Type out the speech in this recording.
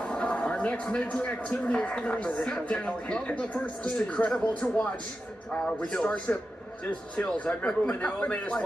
Our next major activity is going to be shutdown of the first Just incredible to watch with Chills. Starship. Just chills. I remember when they all made us.